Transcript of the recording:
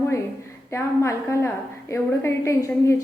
त्या मालकाला एवढं काही टेन्शन घ्यायची.